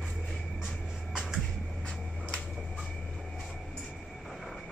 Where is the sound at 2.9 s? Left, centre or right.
Centre.